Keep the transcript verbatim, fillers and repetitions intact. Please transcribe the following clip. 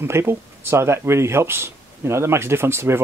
People, so that really helps. You know, that makes a difference to everyone.